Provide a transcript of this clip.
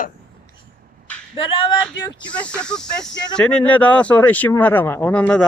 Beraber diyor kümes yapıp besleyelim. Seninle daha sonra işim var ama. Onunla da.